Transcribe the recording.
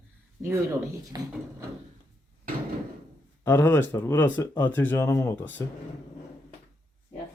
Niye öyle oluyor ki ne? Arkadaşlar burası Hatice Hanım'ın odası.